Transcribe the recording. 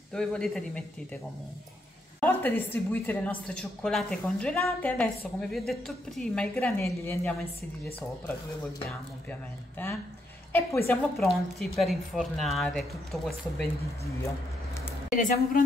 Dove volete li mettete comunque. Una volta distribuite le nostre cioccolate congelate, adesso, come vi ho detto prima, i granelli li andiamo a inserire sopra, dove vogliamo ovviamente. E poi siamo pronti per infornare tutto questo ben di Dio. Bene, siamo pronti.